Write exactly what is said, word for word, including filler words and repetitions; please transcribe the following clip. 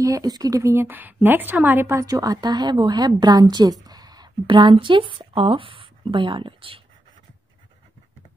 है उसकी division. Next हमारे पास जो आता है वो है branches, branches of biology.